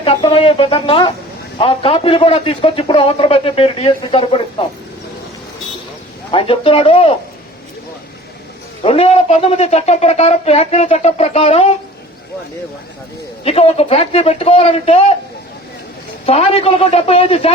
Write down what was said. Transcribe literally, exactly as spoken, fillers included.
అర్థమయ్యే విధంగా ఆ కాపీలు కూడా తీసుకొచ్చి ఇప్పుడు అవసరమైతే మీరు డిఎస్పీ గారు కూడా ఇస్తాం. ఆయన చెప్తున్నాడు, రెండు వేల పంతొమ్మిది చట్టం ప్రకారం, ఫ్యాక్టరీ చట్టం ప్రకారం ఇక ఒక ఫ్యాక్టరీ పెట్టుకోవాలంటే స్థానికులకు డెబ్బై ఐదు శాతం.